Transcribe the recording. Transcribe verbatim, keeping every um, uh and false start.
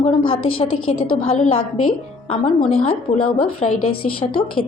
গরম ভাতের সাথে খেতে তো ভালো লাগবেই, আমার মনে হয় পোলাও বা ফ্রাইড রাইসের সাথেও খেতে।